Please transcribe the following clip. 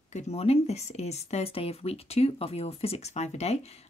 Good morning, this is Thursday of week 2 of your Physics 5 a day.